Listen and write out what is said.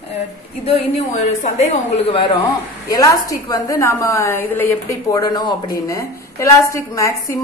இதோ இன்னும் ஒரு சந்தேகம் உங்களுக்கு வரும், எலாஸ்டிக் வந்து நாம இதுல எப்படி போடணும் அப்படின்னு. Elastic maximum.